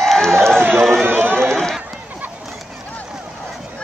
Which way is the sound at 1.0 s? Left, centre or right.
Right.